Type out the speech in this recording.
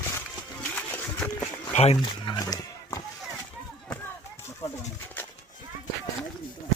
Finally.